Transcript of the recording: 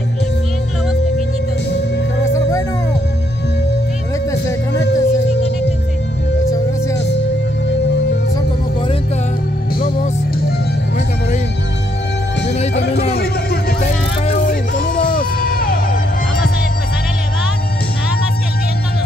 Y 100 globos pequeñitos. Va a estar bueno. Sí. Conéctense, conéctense. Sí, conéctense. Eso, gracias. Son como 40 globos. Comentan por ahí. También ahí también a saludos. Vamos a empezar a elevar. Nada más que el viento nos